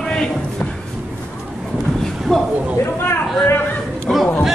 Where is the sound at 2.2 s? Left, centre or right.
Centre.